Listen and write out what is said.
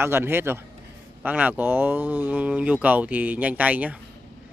Gần hết rồi. Bác nào có nhu cầu thì nhanh tay nhé.